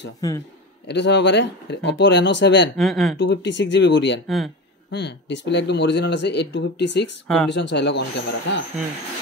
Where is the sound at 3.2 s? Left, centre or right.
Left.